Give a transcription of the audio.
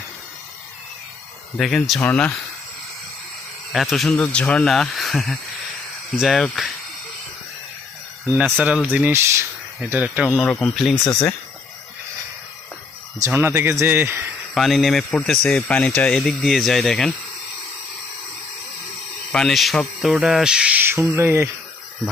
দেখেন ঝর্ণা, এত সুন্দর ঝর্ণা। যাই হোক, ন্যাচারাল জিনিস, এটার একটা অন্যরকম ফিলিংস আছে। ঝর্ণা থেকে যে পানি নেমে পড়তেছে, পানিটা এদিক দিয়ে যায়। দেখেন পানির শব্দটা শুনলে।